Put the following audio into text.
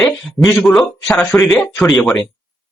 বিষগুলো সারা শরীরে ছড়িয়ে পড়ে।